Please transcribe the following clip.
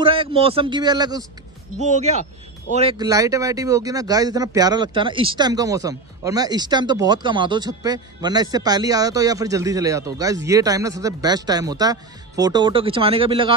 पूरा एक मौसम की भी अलग वो हो गया और एक लाइट वाइट भी होगी ना गाइस, इतना प्यारा लगता है ना इस टाइम का मौसम। और मैं इस टाइम तो बहुत कम आता हूँ छत पे, वरना इससे पहले ही आ जाता हूँ या फिर जल्दी चले जाता हूँ। गाइस ये टाइम ना सबसे बेस्ट टाइम होता है, फोटो वोटो खिंचवाने का भी लगा।